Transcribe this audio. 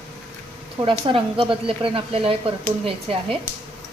थोडासा रंग बदलेपर्यंत आपल्याला हे परतून घ्यायचे आहे.